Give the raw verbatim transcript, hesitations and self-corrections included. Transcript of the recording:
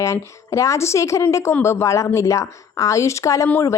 രാജശേഖരന്റെ കൊമ്പ് വളർന്നില്ല. ആയുഷ്കാലം മുഴുവൻ.